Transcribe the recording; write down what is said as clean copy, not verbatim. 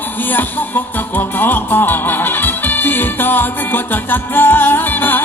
เฮียก็คงจะควงน้องก่อนที่จอยไม่ควรจะจัดร้านมา